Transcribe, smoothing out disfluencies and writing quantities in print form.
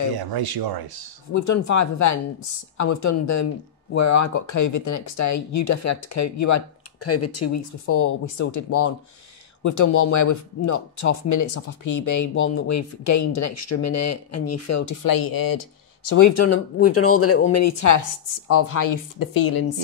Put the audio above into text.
Yeah, race your race. We've done 5 events and we've done them where I got COVID the next day. You definitely had you had COVID 2 weeks before. We still did one. We've done one where we've knocked off minutes off of PB, one that we've gained an extra minute and you feel deflated. So we've done all the little mini tests of how the feelings.